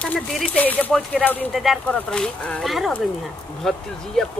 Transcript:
तना देरी से है जब बैठ के राउर इंतजार करत रही, कहाँ रह गई है? भतीजिया।